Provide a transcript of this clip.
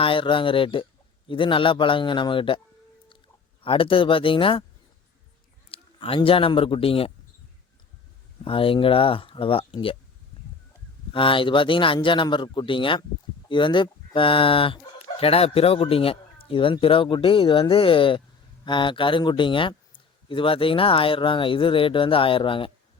1000 ரூபாங்க ரேட்டு. இது நல்லா பழகுங்க நம்மக்கிட்ட. அடுத்தது பார்த்தீங்கன்னா 5ஆம் நம்பர் குட்டிங்க. எங்கடா அளவா இங்கே. இது பார்த்தீங்கன்னா 5ஆம் நம்பர் குட்டிங்க. இது வந்து கெடா பிறவை குட்டிங்க. இது வந்து பிறவை குட்டி. இது வந்து கருங்குட்டிங்க. இது பார்த்தீங்கன்னா 1000 ரூபாங்க. இது ரேட்டு வந்து 1000 ரூபாங்க.